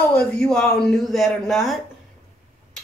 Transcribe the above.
If you all knew that or not.